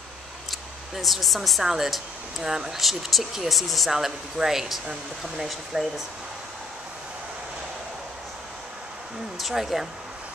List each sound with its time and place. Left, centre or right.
0.5 s speech: centre
9.4 s speech: centre